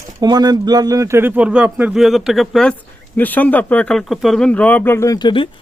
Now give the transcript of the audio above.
ওমানের ব্লাড লাইনের টেডি পড়বে আপনার 2000 টাকা প্রাইস। নিঃসন্দেহে আপনারা কালেক্ট করতে পারবেন র ব্লাড লাইনের টেডি।